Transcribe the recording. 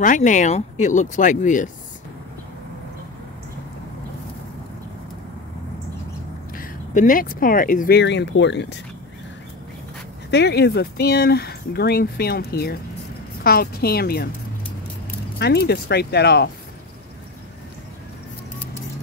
Right now, it looks like this. The next part is very important. There is a thin green film here called cambium. I need to scrape that off.